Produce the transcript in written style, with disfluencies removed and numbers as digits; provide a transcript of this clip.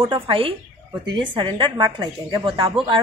Court o phai bo tini surrender ma khlaikha, hwnkhe bo tabuk aro.